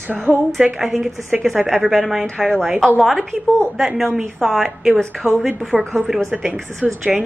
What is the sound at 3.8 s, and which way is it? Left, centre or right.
A woman's voice, centre.